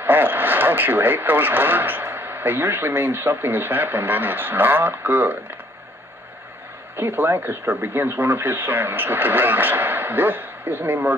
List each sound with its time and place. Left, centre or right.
0.0 s speech: right
7.0 s speech: right